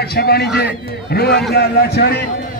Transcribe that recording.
ڇٻاڻي جي روح افزا لاشاري.